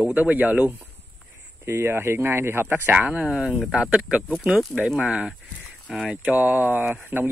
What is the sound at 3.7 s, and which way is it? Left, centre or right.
Speech, centre.